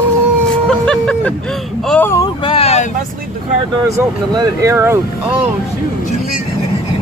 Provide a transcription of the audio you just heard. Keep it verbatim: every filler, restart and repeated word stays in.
Oh man. Must leave the car doors open to let it air out. Oh shoot.